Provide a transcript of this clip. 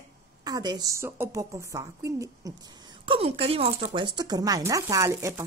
adesso o poco fa, quindi comunque vi mostro questo che ormai Natale è passato.